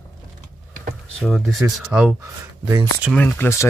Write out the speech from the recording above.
So this is how the instrument cluster.